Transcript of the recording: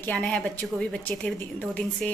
के आना है बच्चों को भी, बच्चे थे 2 दिन से।